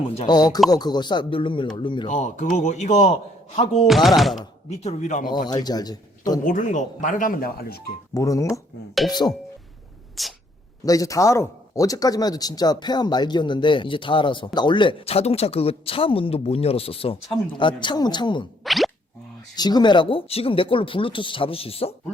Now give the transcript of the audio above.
뭔지 알지? 그거 룸미러, 룸미러. 어, 그거고 이거 하고 알아, 알아, 알아. 밑으로 위로 한번 바뀌고. 알지, 알지. 또 모르는 거 말을 하면 내가 알려줄게. 모르는 거? 없어. 나 이제 다 알아. 어제까지만 해도 진짜 폐암 말기였는데 이제 다 알아서. 나 원래 자동차 그거 차 문도 못 열었었어. 차 문도 못 아, 창문, 창문. 지금 해라고? 지금 내 걸로 블루투스 잡을 수 있어?